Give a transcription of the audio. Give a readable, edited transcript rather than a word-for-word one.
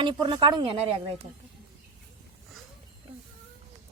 पाणी पूर्ण काढून घेणार आहे एकदा याच्यात.